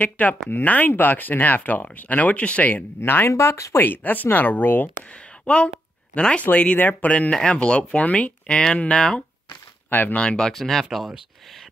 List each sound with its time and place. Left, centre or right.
0.0 s speech: left
3.3 s speech: left
3.8 s speech: left
5.4 s speech: left
6.8 s speech: left
7.1 s speech: left
9.8 s speech: left
10.1 s speech: centre
10.5 s speech: centre